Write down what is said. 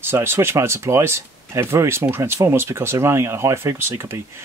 So switch mode supplies have very small transformers because they're running at a high frequency, could be